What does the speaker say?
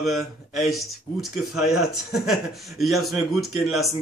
Echt gut gefeiert. Ich habe es mir gut gehen lassen.